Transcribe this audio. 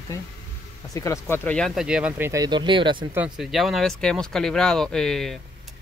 Así que las cuatro llantas llevan 32 libras. Entonces ya una vez que hemos calibrado